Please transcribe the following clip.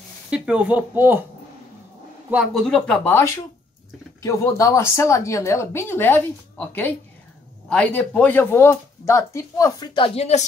Tipo, eu vou pôr com a gordura para baixo, que eu vou dar uma seladinha nela, bem de leve, ok? Aí depois eu vou dar tipo uma fritadinha nesse.